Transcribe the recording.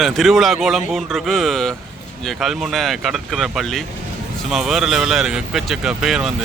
திருவிழா கோலம் பூன்றுக்கு இங்கே கல்முனை கடற்கரை பள்ளி சும்மா வேறு லெவலாக இருக்குது. எக்கச்சக்க பேர் வந்து.